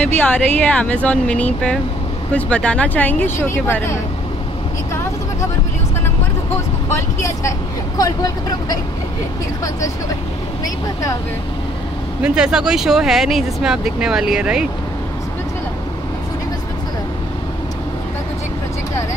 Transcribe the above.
भी आ रही है अमेजॉन मिनी पे, कुछ बताना चाहेंगे शो के बारे में? ये कहाँ से तुम्हें खबर मिली? उसका नंबर दो, उसको कॉल किया जाए। कॉल वॉल करो भाई, ये कौन सा शो है नहीं पता हमें। मीन्स ऐसा कोई शो है नहीं जिसमें आप दिखने वाली है, राइट? स्प्लिट्सविला, शूटिंग में स्प्लिट्सविला का कुछ एक प्रोजेक्ट आ रहा है।